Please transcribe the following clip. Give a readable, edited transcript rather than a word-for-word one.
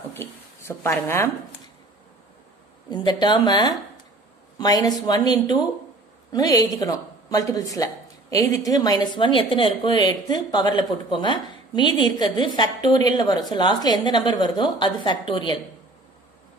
Okay, so பாருங்க, இந்த டேர்மை -1 இன்டூன்னு எழுதிக்கணும். மல்டிபிள்ஸில் எழுதிட்டு -1 எத்தனை இருக்கோ எடுத்து பவரில் போட்டுக்கோங்க. மீதி இருக்கிறது ஃபேக்டோரியல்ல வரும். ஸோ லாஸ்ட்ல எந்த நம்பர் வருதோ அது ஃபேக்டோரியல்.